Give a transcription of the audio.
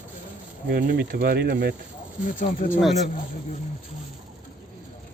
Görünüm itibariyle met. Metamfetamine benziyor görünüm itibariyle.